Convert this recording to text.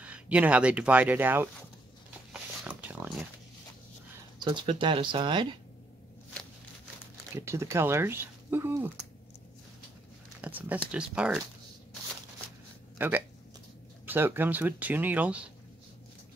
You know how they divide it out? I'm telling you. So let's put that aside. Get to the colors. Woohoo! That's the bestest part. Okay. So it comes with two needles.